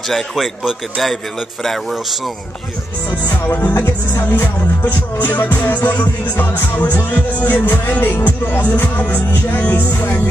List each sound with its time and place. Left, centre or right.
0.1 s a man's voice: centre
3.4 s music: left